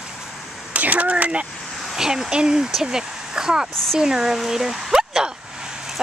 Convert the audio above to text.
Turn him into the cops sooner or later. What the?